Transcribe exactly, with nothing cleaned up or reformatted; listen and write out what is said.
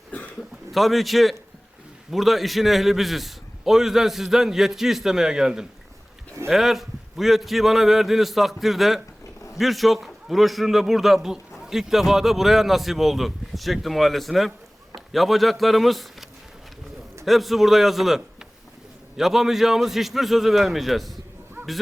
Tabii ki burada işin ehli biziz. O yüzden sizden yetki istemeye geldim. Eğer bu yetkiyi bana verdiğiniz takdirde birçok broşürüm de burada, bu ilk defa da buraya nasip oldu. Çiçekli Mahallesi'ne. Yapacaklarımız hepsi burada yazılı. Yapamayacağımız hiçbir sözü vermeyeceğiz.